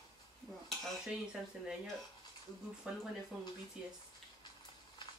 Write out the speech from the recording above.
What? I'll show you something. Ɛnyɛ group foɔ no kɔ na ɛfam BTS.